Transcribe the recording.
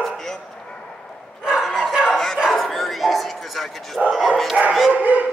Heel. Going to the left is very easy because I could just pull him into me.